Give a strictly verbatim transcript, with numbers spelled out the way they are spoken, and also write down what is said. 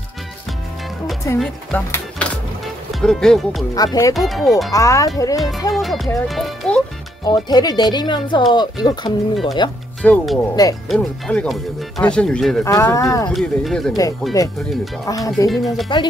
어, 재밌다. 그래, 배에 꽂고. 아, 배에 꽂고, 아, 배를 세워서 배에 꽂고, 어, 대를 내리면서 이걸 감는 거예요? 세우고 네. 내리면서 빨리 감아줘야 돼요. 텐션 유지해야 돼. 텐션 아. 줄이 이래 되면 거기 네, 네. 틀리니까. 아, 내리면서 빨리.